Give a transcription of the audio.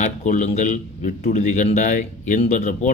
ஆட்கொள்ளுங்கள், விட்டுடுதி கண்டாய் என்பன்ற.